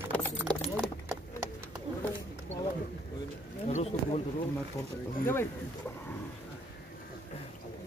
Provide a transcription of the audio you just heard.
उसको कॉल करो, मैं कॉल करता हूँ।